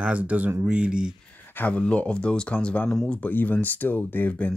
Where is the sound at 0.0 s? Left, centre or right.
Centre.